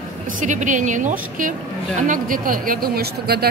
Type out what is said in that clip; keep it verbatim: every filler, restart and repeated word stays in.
Посеребрение ножки. Да. Она где-то, я думаю, что года.